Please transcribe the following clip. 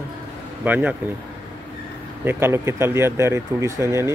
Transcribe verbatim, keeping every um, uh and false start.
Banyak nih. Ya, kalau kita lihat dari tulisannya ini.